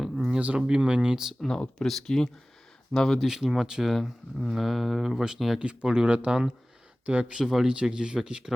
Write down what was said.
Nie zrobimy nic na odpryski. Nawet jeśli macie właśnie jakiś poliuretan, to jak przywalicie gdzieś w jakiś